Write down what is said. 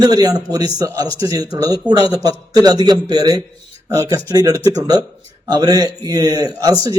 എന്നിവരെയാണ് police arrest ചെയ്തിട്ടുള്ളത്. കൂടാതെ 10-ലധികം പേരെ കസ്റ്റഡിയിൽ എടുത്തിട്ടുണ്ട്. അവരെ അറസ്റ്റ്.